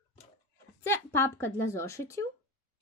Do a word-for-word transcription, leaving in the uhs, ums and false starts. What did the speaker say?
Це папка для зошитів.